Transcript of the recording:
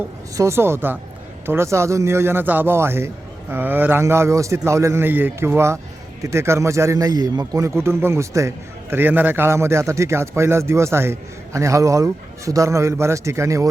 सोसो होता. थोडंसं अजून नियोजनाचा अभाव आहे. रांगा व्यवस्थित लावलेल्या नाही आहे किंवा तिथे कर्मचारी नाही आहे, मग कोणी कुठून पण घुसतं आहे. तर येणाऱ्या काळामध्ये आता ठीक आहे, आज पहिलाच दिवस आहे आणि हळूहळू सुधारणा होईल बऱ्याच ठिकाणी.